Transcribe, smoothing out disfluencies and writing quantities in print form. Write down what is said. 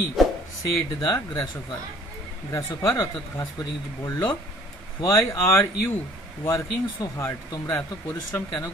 Said the grasshopper. Grasshopper অর্থাৎ ঘাসফড়িং বলল, "Why are you working so hard?" তোমরা এত পরিশ্রম কেন?